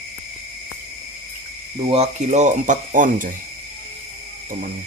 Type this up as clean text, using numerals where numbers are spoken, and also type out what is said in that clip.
2 kilo 4 on coy. Tomannya.